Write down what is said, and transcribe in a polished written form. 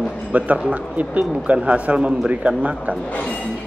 Beternak itu bukan hasil memberikan makan.